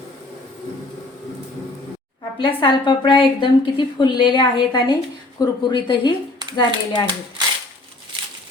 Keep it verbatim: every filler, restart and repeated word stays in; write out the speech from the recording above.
आपल्या सालपापड्या एकदम किती फुललेल्या आहेत आणि कुरकुरीतही झालेल्या आहेत.